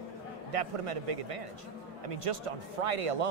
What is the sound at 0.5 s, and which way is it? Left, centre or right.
Speech, right.